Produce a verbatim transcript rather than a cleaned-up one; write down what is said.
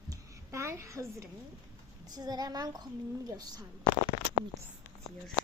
Ben hazırım. Sizlere hemen kombinimi göstermek istiyorum.